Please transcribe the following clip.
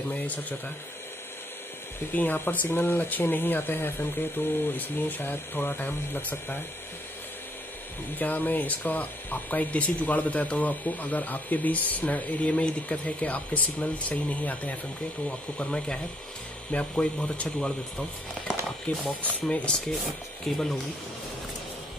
में ये सब चलता है, क्योंकि यहाँ पर सिग्नल अच्छे नहीं आते हैं FM के, तो इसलिए शायद थोड़ा टाइम लग सकता है। या मैं इसका आपका एक देसी जुगाड़ बताता हूँ आपको। अगर आपके भी इस एरिया में ये दिक्कत है कि आपके सिग्नल सही नहीं आते हैं FM के, तो आपको करना क्या है, मैं आपको एक बहुत अच्छा जुगाड़ बताता हूँ। आपके बॉक्स में इसके एक केबल होगी।